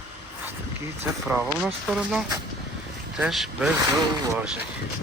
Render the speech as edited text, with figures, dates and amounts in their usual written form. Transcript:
Ось такий, це права у нас сторона. Теж без зауважень.